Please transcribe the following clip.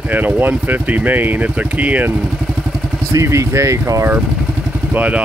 and a 150 main. It's a Kean CVK carb, but